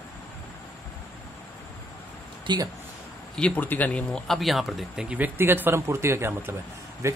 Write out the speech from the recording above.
ठीक है, ये पूर्ति का नियम हुआ। अब यहां पर देखते हैं कि व्यक्तिगत फर्म पूर्ति का क्या मतलब है।